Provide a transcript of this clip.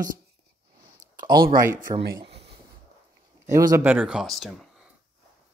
All right for me. It was a better costume.